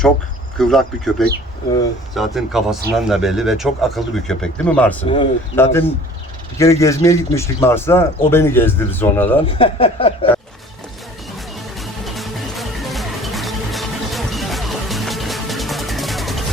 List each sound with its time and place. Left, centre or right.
0.6 s speech: centre
5.0 s speech: centre
9.6 s speech: centre
11.8 s music: centre